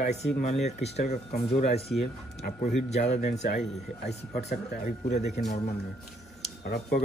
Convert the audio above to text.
IC मान लिया crystal का कमज़ोर आईसी है, आपको हीट ज़्यादा देने से आईसी फट सकता है। अभी पूरा देखिए नॉर्मल में। और आपको।